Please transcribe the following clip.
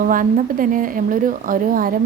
വന്നപ്പോൾ തന്നെ നമ്മളൊരു അര